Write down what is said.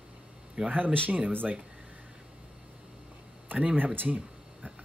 You know, I had a machine. It was like, I didn't even have a team.